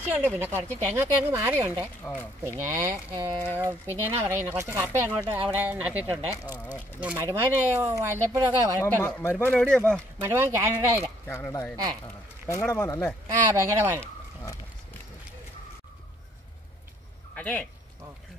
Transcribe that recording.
ഉണ്ട്. പിന്നെ കുറച്ച് തെങ്ങൊക്കെ അങ്ങ് മാറിയുണ്ട്. പിന്നെ പിന്നെ എന്നാ പറയുന്നത്, കുറച്ച് കപ്പ അങ്ങോട്ട് അവിടെ നട്ടിട്ടുണ്ട്. മരുമാനെ വല്ലപ്പോഴൊക്കെ വരത്തുള്ളൂ. മരുമോൻ എവിടെയാ? മരുമാൻ കാനഡയിലാ. കാനഡ. പെങ്ങടെ മോനല്ലേ? ആ, പെങ്ങടെ മോനാ. അതെ.